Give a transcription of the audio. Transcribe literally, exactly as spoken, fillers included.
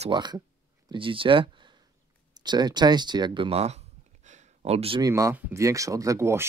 Widzicie? Częściej jakby ma. Olbrzymi ma większe odległości.